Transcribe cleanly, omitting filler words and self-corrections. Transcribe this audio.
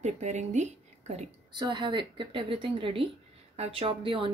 Preparing the curry. So I have kept everything ready. I have chopped the onion.